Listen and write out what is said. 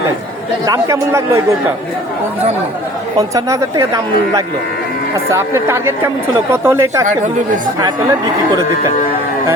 দাম কেমন লাগলো এই গরুটা? 55,000 টাকা দাম লাগলো। আচ্ছা, আপনার টার্গেট কেমন ছিল, কত হলে এটা 60 হলে বিক্রি করে দিতেন?